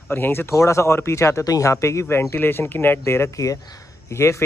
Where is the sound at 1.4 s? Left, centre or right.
Left.